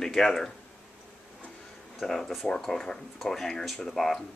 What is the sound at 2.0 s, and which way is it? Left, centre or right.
Speech, centre.